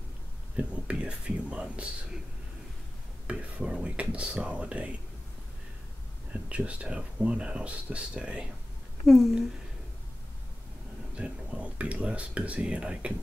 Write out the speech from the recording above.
It will be a few months before we consolidate and just have one house to stay. Hmm. Then we'll be less busy and I can